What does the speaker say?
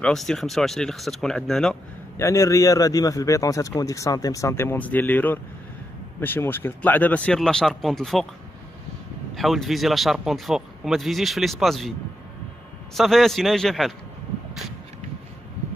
67 25 اللي خصها تكون عندنا هنا. يعني ال réel راه ديما في البيطون تتكون ديك سنتيم سنتيم ونص ديال l'erreur، ماشي مشكل. طلع دابا سير la charpente الفوق، حاول تفيزي la charpente الفوق وما تفيزيش في l'espace vide. صافي ياسين، هاي جاي بحالك.